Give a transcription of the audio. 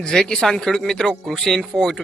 જય કિસાન ખેડૂત મિત્રો, કૃષિ ઇન્ફો.